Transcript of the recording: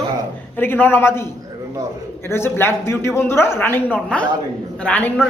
হ্যাঁ। এটা কি নর না মাদি? এটা নর। এটা হচ্ছে ব্ল্যাক বিউটি বন্ধুরা, রানিং নর না? Running নর। রানিং নর।